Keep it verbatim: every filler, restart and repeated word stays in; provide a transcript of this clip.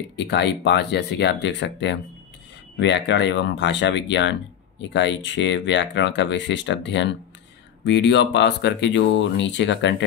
इकाई पाँच, जैसे कि आप देख सकते हैं, व्याकरण एवं भाषा विज्ञान। इकाई छः, व्याकरण का विशिष्ट अध्ययन। वीडियो आप पास करके जो नीचे का कंटेंट।